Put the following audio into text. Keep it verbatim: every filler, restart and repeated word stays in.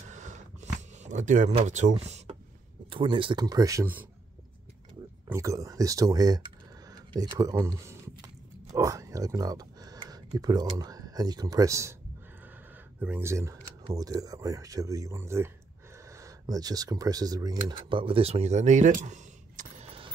I do have another tool. When it's the compression, you've got this tool here that you put on, oh, you open up, you put it on and you compress the rings in, or do it that way, whichever you want to do. And that just compresses the ring in. But with this one you don't need it.